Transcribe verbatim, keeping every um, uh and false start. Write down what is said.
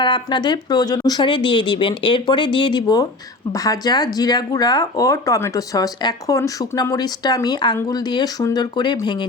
আপনাদের প্রয়োজন অনুসারে দিয়ে দিবেন। এরপরে দিয়ে দিব ভাজা জিরা গুঁড়া ও টমেটো সস। এখন শুকনা মরিচটা আমি আঙ্গুল দিয়ে সুন্দর করে ভেঙে।